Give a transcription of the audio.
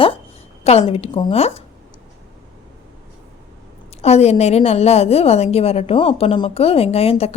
கலந்து விட்டுக்கோங்க. அது எண்ணெயிலே நல்லா அது வதங்கி வரட்டும். அப்போ நமக்கு வெங்காயம் தக்காளி.